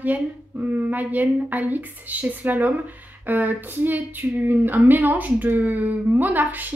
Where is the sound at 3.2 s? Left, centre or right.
Right.